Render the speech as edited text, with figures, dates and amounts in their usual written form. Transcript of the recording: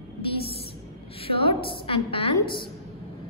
These shirts and pants.